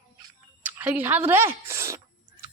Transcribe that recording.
আর কি স্বাদ রে।